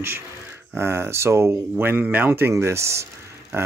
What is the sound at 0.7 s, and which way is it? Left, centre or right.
Speech, right.